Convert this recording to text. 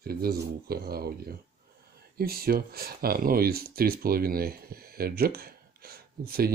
3D звука, аудио. И все. Ну и 3,5 джек.